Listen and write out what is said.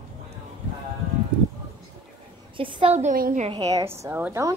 She's still doing her hair, so don't.